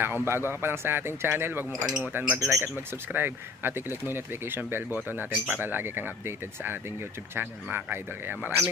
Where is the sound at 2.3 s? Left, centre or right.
Right.